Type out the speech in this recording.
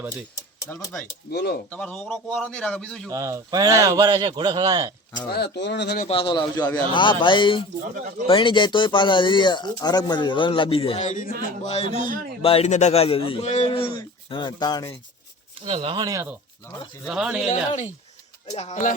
બધું. દલપતભાઈ. બોલો. તમારો છોકરો કુંવારો નહીં રાખે, બીજું શું? હા, પરણાયા ઉભા રહે છે, ઘોડા ખડાયા. અરે તોરણ થઈને પાછો લાવજો આવી. હા ભાઈ, પૈણી જાય તોય પાછા હજી અરગમાં રોન લાબી જાય, બાયડીને ટકા દે. હા, તાણે. એટલે લહણી આ તો લહણી એટલે.